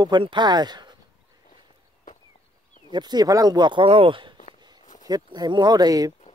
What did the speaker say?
เพิ่นพาเอฟซีพลังบวกของเฮา เฮ็ดให้หมู่เฮาได้